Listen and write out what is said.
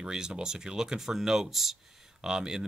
Reasonable. So if you're looking for notes in the